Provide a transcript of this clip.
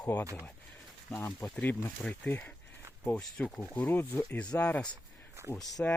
Ходили. Нам потрібно пройти повз цю кукурудзу, і зараз усе.